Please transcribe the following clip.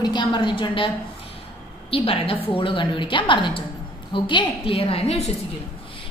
കണ്ടുപിടിക്കാൻ പറഞ്ഞിട്ടുണ്ട്? ഈ പറയുന്ന ഫോളോ കണ്ടുപിടിക്കാൻ പറഞ്ഞിട്ടുണ്ട്. ഓക്കെ, ക്ലിയർ ആയെന്ന് വിശ്വസിക്കുന്നു.